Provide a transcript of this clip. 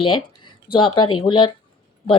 आहेत. जो आपला रेग्युलर.